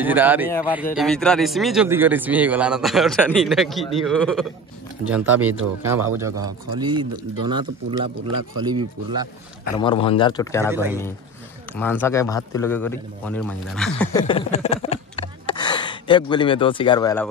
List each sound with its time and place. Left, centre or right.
0.0 s a man's voice: centre
9.8 s speech: centre
10.7 s speech: centre
11.7 s a man's voice: centre